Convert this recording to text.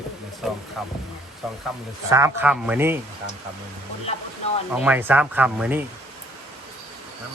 ใน 2 ค่ำ 2 ค่ำหรือ 3 ค่ำมื้อนี้ 3 ค่ำมื้อนี้ อดหลับอดนอน ออกใหม่ 3 ค่ำมื้อนี้ น้